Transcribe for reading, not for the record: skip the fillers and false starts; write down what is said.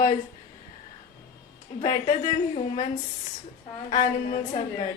Better than humans, animals are better.